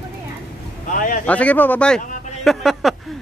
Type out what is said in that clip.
Ah, sige po, bye-bye.